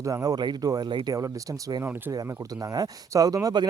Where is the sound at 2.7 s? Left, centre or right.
Right.